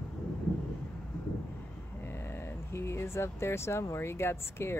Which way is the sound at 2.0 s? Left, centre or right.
Left.